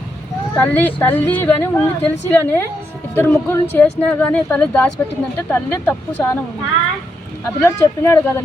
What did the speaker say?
తల్లి కానీ ఉంది తెలిసి కానీ ఇద్దరు ముగ్గురు చేసినా కానీ తల్లి దాచిపెట్టిందంటే తల్లి తప్పు చాలా ఉంది. ఆ పిల్లడు చెప్పినాడు కదా.